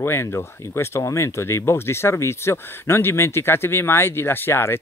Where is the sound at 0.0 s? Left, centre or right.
Left.